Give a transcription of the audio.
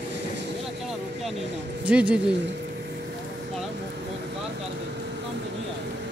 میرا کہنا روکیا نہیں نا۔ جی، جی، جی۔ ماڑا انکار کر گئے، کم تے نہیں آئے۔